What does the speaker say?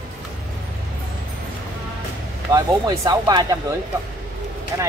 Rồi 46 350. Cái này.